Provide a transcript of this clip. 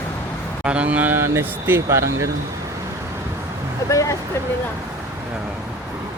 Parang Nestea, parang ganun. Iba yung ice cream nila. Yeah.